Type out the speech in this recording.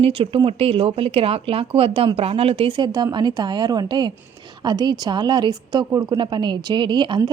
చుట్టుముట్టి లోపలికి లాక్కు వద్దాం, ప్రాణాలు తీసేద్దాం అని తాయారు అంటే అది చాలా రిస్క్తో కూడుకున్న పని. జేడి అందరి.